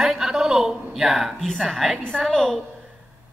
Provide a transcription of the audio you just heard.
High atau low? Ya, bisa high, bisa low.